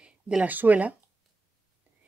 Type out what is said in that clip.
de la suela.